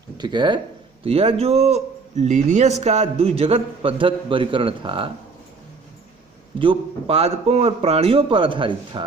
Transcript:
ठीक है, तो यह जो लीनियस का द्विजगत पद्धति वर्गीकरण था, जो पादपों और प्राणियों पर आधारित था।